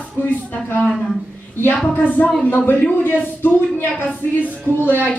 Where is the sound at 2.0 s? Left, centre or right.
Left.